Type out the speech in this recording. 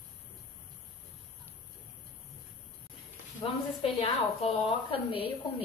Vamos espelhar, ó, coloca meio com